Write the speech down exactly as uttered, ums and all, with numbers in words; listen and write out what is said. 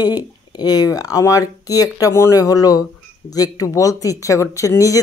আমার কি একটা মনে হলো যে একটু বলতে ইচ্ছা করছে নিজে।